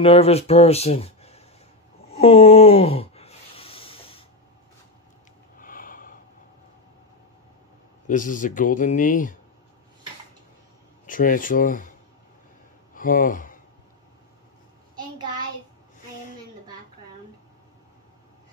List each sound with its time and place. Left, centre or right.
0.0 s speech: centre
2.1 s a sound: centre
5.6 s snort: left
8.1 s speech: left
11.1 s speech: left
12.9 s speech: left
15.0 s a sound: centre